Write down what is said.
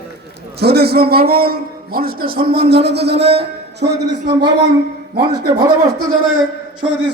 শহীদুল ইসলাম বাবুল মানুষকে সম্মান জানাতে জানে, শহীদুল ইসলাম বাবুল মানুষকে ভালোবাসতে জানে, শহীদুল।